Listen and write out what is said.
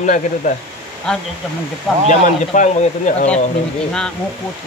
Nah, gitu tah. Ah, zaman Jepang. Zaman Jepang bang itunya. Oh, Mimitina ngukut.